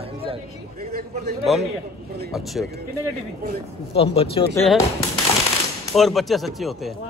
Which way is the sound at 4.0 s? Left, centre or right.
Centre.